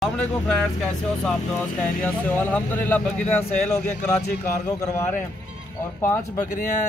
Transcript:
अस्सलाम फ्रेंड्स, कैसे हो सब दोस्त, खैरियत से हो? अल्हम्दुलिल्लाह बकरियां सेल हो गई, कराची कार्गो करवा रहे हैं और 5 बकरियां।